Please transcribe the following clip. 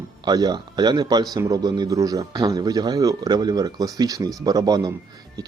А я не пальцем роблений, друже. Витягаю револьвер класичний з барабаном.